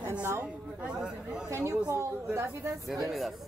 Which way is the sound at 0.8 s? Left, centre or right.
Centre.